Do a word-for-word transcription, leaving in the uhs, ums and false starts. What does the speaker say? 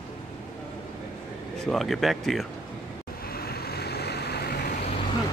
So I'll get back to you.